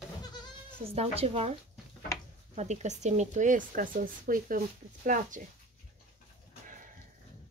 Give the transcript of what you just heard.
Să-ți dau ceva? Adică să te mituiesc ca să-mi spui că îți place.